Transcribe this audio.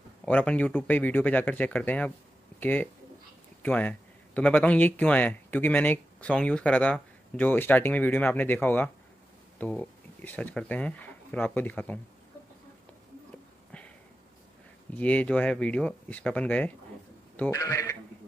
और अपन यूट्यूब पे वीडियो पे जाकर चेक करते हैं अब कि क्यों आया है। तो मैं बताऊँ ये क्यों आया है, क्योंकि मैंने एक सॉन्ग यूज़ करा था जो स्टार्टिंग में वीडियो में आपने देखा होगा। तो सर्च करते हैं, फिर आपको दिखाता हूँ। ये जो है वीडियो, इस पर अपन गए तो।